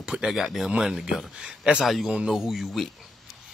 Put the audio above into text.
Put that goddamn money together. That's how you gonna know who you with.